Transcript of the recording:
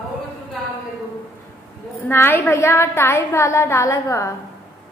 नहीं भैया, हमारा टाइम वाला डाला का।